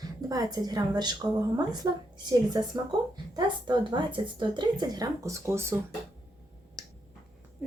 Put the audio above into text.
20 г вершкового масла, сіль за смаком та 120-130 г кускусу.